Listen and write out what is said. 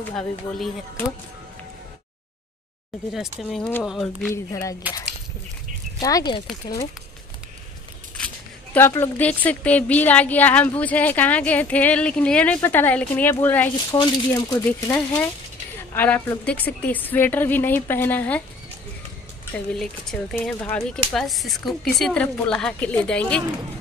भाभी बोली है तो अभी रास्ते में हूँ और वीर इधर आ गया। कहाँ गया था खेलने? तो आप लोग देख सकते हैं वीर आ गया। हम पूछ रहे हैं कहाँ गए थे, लेकिन ये नहीं पता रहा है, लेकिन ये बोल रहा है कि फोन दीजिए हमको देखना है। और आप लोग देख सकते हैं स्वेटर भी नहीं पहना है। तभी लेके चलते हैं भाभी के पास, इसको किसी तरह बुला के ले जाएंगे।